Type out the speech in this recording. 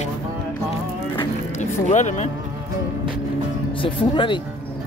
Food ready, man. Said food ready.